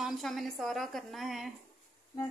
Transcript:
काम शाम मैंने सारा करना है। मैं।